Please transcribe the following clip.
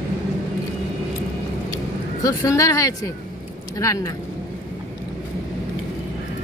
খুব সুন্দর হয়েছে রান্না।